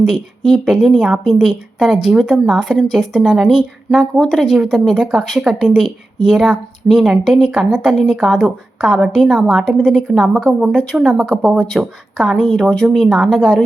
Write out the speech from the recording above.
ఈ పెళ్లిని ఆపింది. తన జీవితం నాశనం చేస్తున్నానని నా కూతురు జీవితం మీద కక్ష కట్టింది. ఏరా, నేనంటే నీ కన్న తల్లిని కాదు కాబట్టి నా మాట మీద నీకు నమ్మకం ఉండొచ్చు, నమ్మకపోవచ్చు. కానీ ఈరోజు మీ నాన్నగారు.